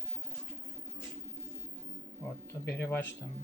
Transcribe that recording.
От, обігрівач там.